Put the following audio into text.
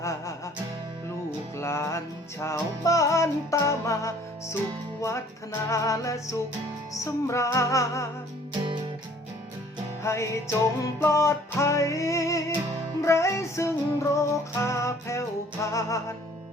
ลูกหลานชาวบ้านตามา สุขวัฒนาและสุขสำราญ ให้จงปลอดภัย ไร้ซึ่งโรคาแผ่วพาน